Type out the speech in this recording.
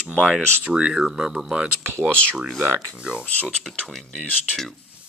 Minus 3 here. Remember, mine's plus 3. That can go. So it's between these two.